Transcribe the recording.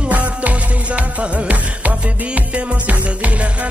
What those things are for. Want to be famous in the green.